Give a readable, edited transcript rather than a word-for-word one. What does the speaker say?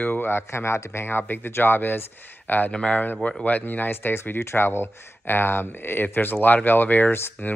Come out depending how big the job is. No matter what in the United States we do travel. If there's a lot of elevators, then